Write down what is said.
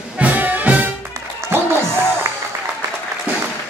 Palmas.